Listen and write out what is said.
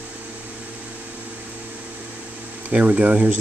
There we go. Here's